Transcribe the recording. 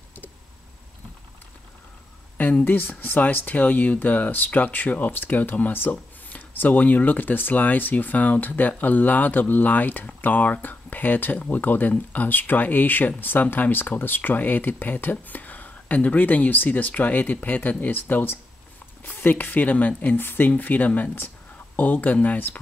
And this slides tell you the structure of skeletal muscle. So when you look at the slides, you found that a lot of light, dark pattern. We call them striation. Sometimes it's called a striated pattern. And the reason you see the striated pattern is those thick filament and thin filaments organized.